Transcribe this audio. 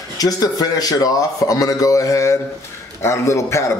Just to finish it off, I'm gonna go ahead, add a little pat of